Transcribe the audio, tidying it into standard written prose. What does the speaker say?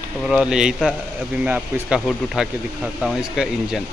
Overall यही था। अभी मैं आपको इसका हुड उठा के दिखाता हूँ, इसका इंजन।